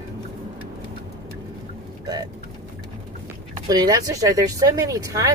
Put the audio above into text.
But, I mean, that's just, there's so many time